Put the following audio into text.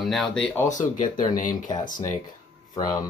Now, they also get their name Catsnake from